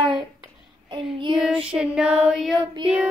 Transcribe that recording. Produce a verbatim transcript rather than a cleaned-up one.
And you should know you're beautiful.